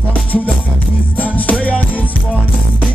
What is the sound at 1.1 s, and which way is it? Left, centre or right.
Music, left.